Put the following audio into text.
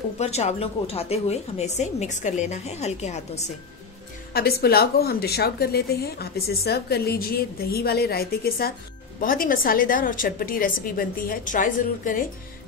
ऊपर चावलों को उठाते हुए हमें इसे मिक्स कर लेना है हल्के हाथों से। अब इस पुलाव को हम डिश आउट कर लेते हैं। आप इसे सर्व कर लीजिए दही वाले रायते के साथ। बहुत ही मसालेदार और चटपटी रेसिपी बनती है, ट्राई जरूर करें।